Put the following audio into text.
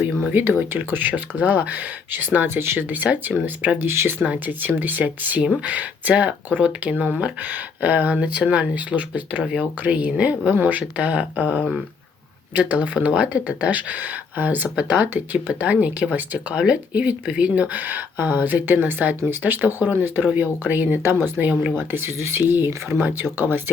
Своєму відео тільки що сказала 1667, насправді 1677. Це короткий номер Національної служби здоров'я України. Ви можете зателефонувати та теж запитати ті питання, які вас цікавлять, і відповідно зайти на сайт Міністерства охорони здоров'я України, там ознайомлюватися з усією інформацією, яка вас